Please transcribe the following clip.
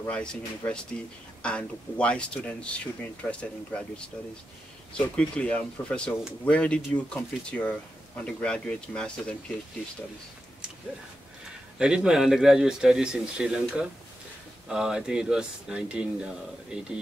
Ryerson University and why students should be interested in graduate studies. So quickly, Professor, where did you complete your undergraduate, master's and PhD studies? I did my undergraduate studies in Sri Lanka. I think it was 1980.